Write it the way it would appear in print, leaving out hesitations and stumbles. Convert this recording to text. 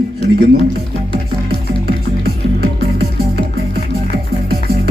ക്ഷണിക്കുന്നു.